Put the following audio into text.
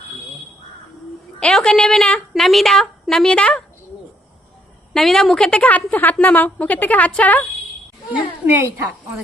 এ ওকে নেবে না, নামিয়ে দাও, নামিয়ে দাও, নামিয়ে দাও। মুখের থেকে হাত হাত নামাও, মুখের থেকে হাত ছাড়াও। নেই, থাক।